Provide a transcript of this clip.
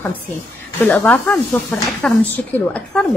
50. بالإضافة متوفر أكثر من شكل وأكثر من.